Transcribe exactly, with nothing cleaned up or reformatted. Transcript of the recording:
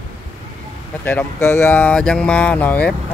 Nó chạy động cơ uh, Yanmar en ép.